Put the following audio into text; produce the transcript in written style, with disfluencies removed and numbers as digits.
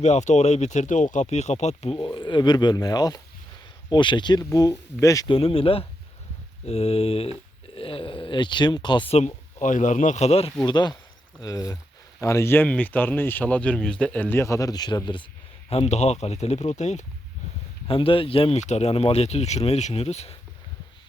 Bir hafta orayı bitirdi. O kapıyı kapat, bu öbür bölmeye al. O şekil bu 5 dönüm ile Ekim, Kasım aylarına kadar burada yani yem miktarını inşallah diyorum %50'ye kadar düşürebiliriz. Hem daha kaliteli protein hem de yem miktarı, yani maliyeti düşürmeyi düşünüyoruz.